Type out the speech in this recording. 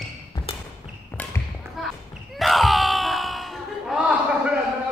No!